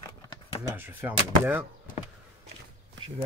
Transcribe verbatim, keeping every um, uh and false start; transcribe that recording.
Là, je ferme bien. Je vais